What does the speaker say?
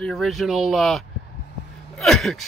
The original